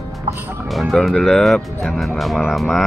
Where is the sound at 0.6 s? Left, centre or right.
Centre.